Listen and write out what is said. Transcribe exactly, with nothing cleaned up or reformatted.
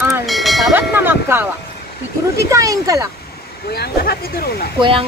ආන්න තවත් නමක් ආවා. පිටුරු ටික අයින් කළා. ගොයන් ගහත් ඉතුරු වුණා. ගොයන්.